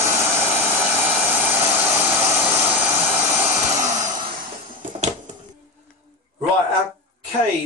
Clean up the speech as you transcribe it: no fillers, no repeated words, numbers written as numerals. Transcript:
Right, okay,